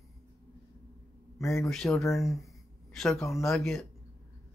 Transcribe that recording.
Married with Children, So-Called Nugget.